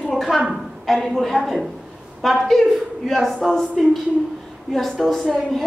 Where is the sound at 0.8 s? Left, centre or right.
Centre.